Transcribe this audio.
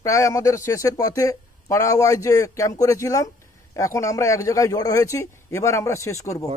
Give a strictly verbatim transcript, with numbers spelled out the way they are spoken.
প্রায় আমাদের শেষের পথে পাড়া ওয়াইজ যে ক্যাম্প করেছিলাম, এখন আমরা এক জায়গায় জড়ো হয়েছি, এবার আমরা শেষ করব।